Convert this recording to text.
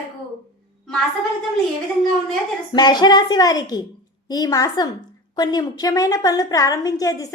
మాస ఫలితములు ఏ విధంగా ఉన్నాయో తెలుసు. మేషరాశి వారికి ఈ మాసం కొన్ని ముఖ్యమైన పనులు ప్రారంభించే దిశ.